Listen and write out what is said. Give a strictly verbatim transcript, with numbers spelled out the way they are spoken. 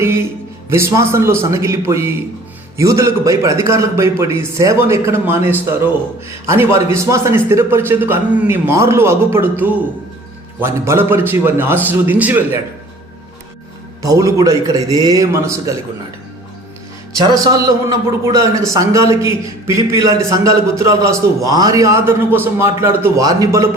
విశ్వాసంలో సన్నగిల్లిపోయి, యూదులకు భయపడి, అధికారులకు భయపడి సేవను ఎక్కడ మానేస్తారో అని వారి విశ్వాసాన్ని స్థిరపరిచేందుకు అన్ని మార్లు అగుపడుతూ వారిని బలపరిచి వారిని ఆశీర్వదించి వెళ్ళాడు. పౌలు కూడా ఇక్కడ ఇదే మనసు కలిగి ఉన్నాడు. చెరసాల్లో ఉన్నప్పుడు కూడా ఆయన సంఘాలకి, పిలిపి లాంటి సంఘాలకు ఉత్తరాలు రాస్తూ వారి ఆదరణ కోసం మాట్లాడుతూ వారిని బల.